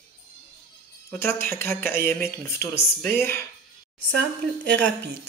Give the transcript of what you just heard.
وترتحك هكا ايامات من فطور الصباح، simple et rapide.